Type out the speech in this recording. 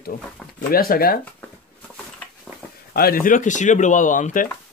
Lo voy a sacar. A ver, deciros que sí lo he probado antes.